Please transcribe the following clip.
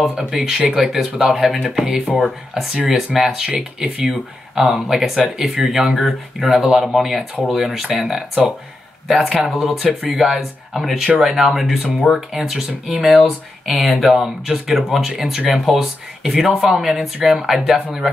A big shake like this without having to pay for a serious mass shake. If you, like I said, if you're younger, you don't have a lot of money, I totally understand that. So that's kind of a little tip for you guys. I'm gonna chill right now. I'm gonna do some work, answer some emails, and just get a bunch of Instagram posts. If you don't follow me on Instagram, I definitely recommend.